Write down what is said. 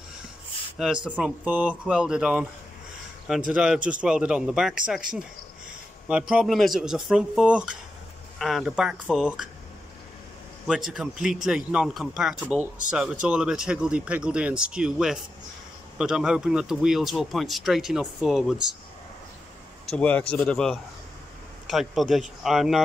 There's the front fork welded on, and today I've just welded on the back section. My problem is it was a front fork and a back fork, which are completely non-compatible, so it's all a bit higgledy-piggledy and skew whiff, but I'm hoping that the wheels will point straight enough forwards to work as a bit of a kite buggy. I'm now